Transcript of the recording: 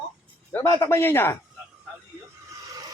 Derma, takban niya niya.